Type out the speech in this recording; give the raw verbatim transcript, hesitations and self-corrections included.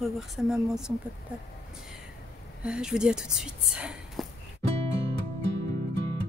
Revoir sa maman, son papa. Euh, je vous dis à tout de suite.